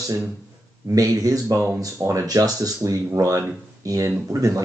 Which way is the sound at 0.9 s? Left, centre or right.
Right.